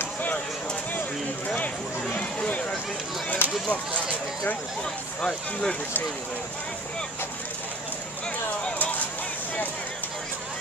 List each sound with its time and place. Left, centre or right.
2.1 s a sound: left
3.4 s speech: left
5.2 s speech: centre